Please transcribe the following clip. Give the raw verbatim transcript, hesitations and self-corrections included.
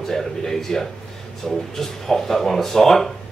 Out a bit easier. So we'll just pop that one aside.